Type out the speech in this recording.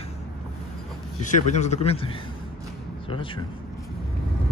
И все, пойдем за документами. Сворачиваем.